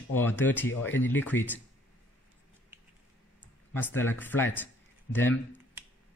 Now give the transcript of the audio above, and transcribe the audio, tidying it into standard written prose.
Or dirty or any liquid. Must like flat. Then.